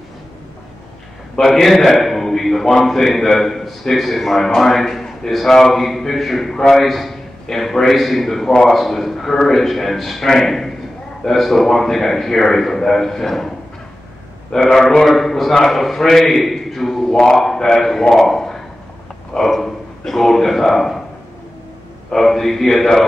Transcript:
But in that movie, the one thing that sticks in my mind is how he pictured Christ embracing the cross with courage and strength. That's the one thing I carry from that film. That our Lord was not afraid to walk that walk of Golgotha, of the Via.